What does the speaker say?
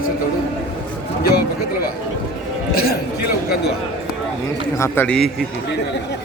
இங்கே வா, பக்கத்தில் வா, கீழே உட்காந்து வா. ஆத்தாடி.